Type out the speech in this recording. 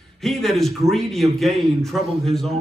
He that is greedy of gain troubleth his own.